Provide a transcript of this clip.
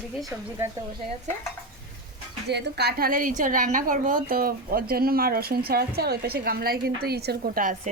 এদিকে সবজি কাটতে বসে গেছে। যেহেতু কাঁঠালের ইঁচড় রান্না করব, তো ওর জন্য মা রসুন ছাড়াচ্ছে, আর ওই পাশে গামলায় কিন্তু ইঁচড় কোটা আছে।